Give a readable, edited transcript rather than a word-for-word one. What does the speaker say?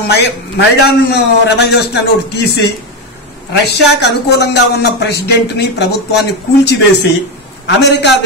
మైడాన్ revolution అని ఒకటి తీసి రష్యాకు అనుకూలంగా ఉన్న ప్రెసిడెంట్ని, ప్రభుత్వాన్ని కూల్చివేసి అమెరికా